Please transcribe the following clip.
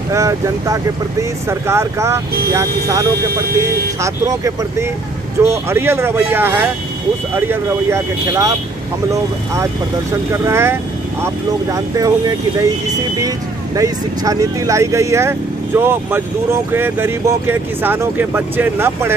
जनता के प्रति सरकार का या किसानों के प्रति, छात्रों के प्रति जो अड़ियल रवैया है, उस अड़ियल रवैया के खिलाफ हम लोग आज प्रदर्शन कर रहे हैं। आप लोग जानते होंगे कि इसी बीच नई शिक्षा नीति लाई गई है, जो मजदूरों के, गरीबों के, किसानों के बच्चे न पढ़े।